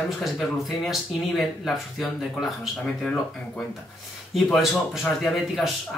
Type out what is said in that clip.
Sabemos que las hiperglucemias inhiben la absorción del colágeno, eso también tenerlo en cuenta. Y por eso personas diabéticas,